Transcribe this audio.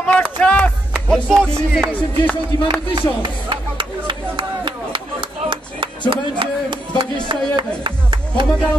Masz czas! Odpocznij! 980 i mamy 1000. Czy będzie 21? Pomagamy.